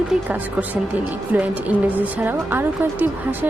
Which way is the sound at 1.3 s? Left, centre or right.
Right.